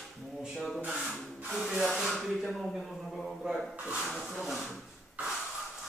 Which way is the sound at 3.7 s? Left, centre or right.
Right.